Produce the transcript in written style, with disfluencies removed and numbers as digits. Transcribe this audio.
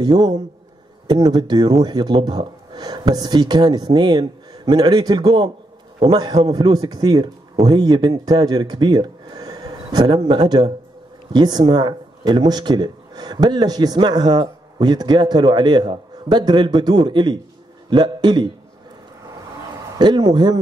يوم إنه بده يروح يطلبها، بس في كان اثنين من علية القوم ومعهم فلوس كثير، وهي بنت تاجر كبير. فلما أجا يسمع المشكلة بلش يسمعها ويتقاتلوا عليها، بدر البدور إلي لا إلي. المهم.